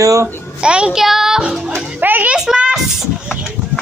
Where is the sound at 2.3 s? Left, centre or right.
Centre.